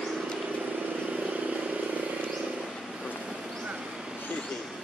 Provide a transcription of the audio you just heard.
(no speech)